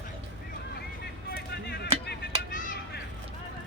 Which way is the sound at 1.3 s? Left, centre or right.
Left.